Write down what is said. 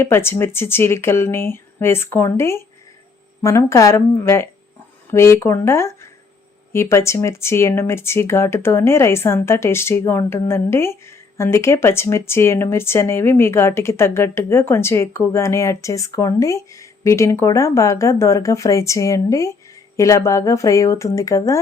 పచ్చిమిర్చి చీలికల్ని వేసుకోండి. మనం కారం వేయకుండా ఈ పచ్చిమిర్చి ఎండుమిర్చి ఘాటుతోనే రైస్ అంతా టేస్టీగా ఉంటుందండి. అందుకే పచ్చిమిర్చి ఎండుమిర్చి అనేవి మీ ఘాటుకి తగ్గట్టుగా కొంచెం ఎక్కువగానే యాడ్ చేసుకోండి. వీటిని కూడా బాగా దోరగా ఫ్రై చేయండి. ఇలా బాగా ఫ్రై అవుతుంది కదా.